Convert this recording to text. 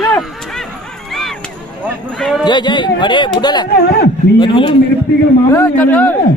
జై జై అరే బుడ్డలే. నీ అవ్వ మిరప తీగలు మామూలు.